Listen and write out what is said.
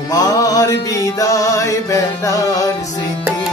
তোমার বিদায় বেলার স্মৃতি।